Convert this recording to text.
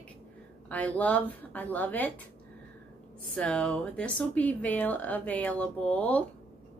I love it. So this will be available.